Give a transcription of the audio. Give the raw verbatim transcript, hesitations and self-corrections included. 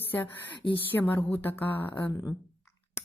І ще Марго така. ем,